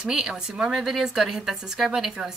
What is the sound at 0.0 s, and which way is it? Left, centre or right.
A woman's voice, centre.